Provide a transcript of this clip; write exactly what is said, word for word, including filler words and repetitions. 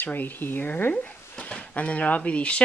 Right here. And then there'll be these